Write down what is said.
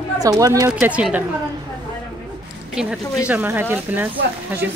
حتى هو 130 درهم. كاين هاد البيجامه هادي البنات، حاجة.